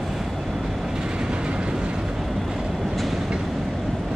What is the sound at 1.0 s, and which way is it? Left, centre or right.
Train, right.